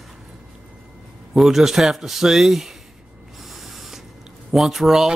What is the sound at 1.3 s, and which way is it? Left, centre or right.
Speech, centre.